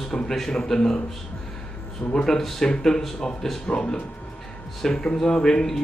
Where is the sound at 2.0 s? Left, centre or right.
Left.